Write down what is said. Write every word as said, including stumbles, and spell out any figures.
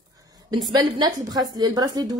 بالنسبة للبنات، ال bracelet ال bracelet.